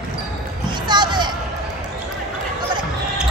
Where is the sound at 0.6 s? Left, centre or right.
Centre.